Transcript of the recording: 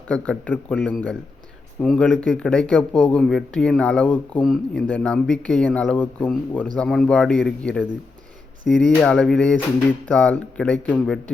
கற்றுக்கொள்ளுங்கள். உங்களுக்கு கிடைக்கப் போகும் வெற்றியின் அளவுக்கும் இந்த நம்பிக்கையின் அளவுக்கும் ஒரு சமன்பாடு இருக்கிறது. சிறிய அளவிலேயே சிந்தித்தால் கிடைக்கும் வெற்றி.